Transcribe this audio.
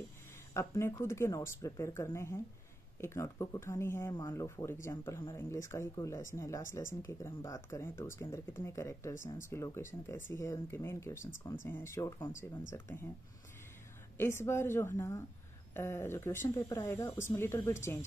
अपने खुद के नोट्स प्रिपेयर करने हैं, एक नोटबुक उठानी है। मान लो फॉर एग्जांपल हमारा इंग्लिश का ही कोई लेसन है, लास्ट लेसन की अगर हम बात करें तो उसके अंदर कितने कैरेक्टर्स हैं, उसकी लोकेशन कैसी है, उनके मेन क्वेश्चंस कौन से हैं, शॉर्ट कौन से बन सकते हैं। इस बार जो है ना जो क्वेश्चन पेपर आएगा उसमें little bit change.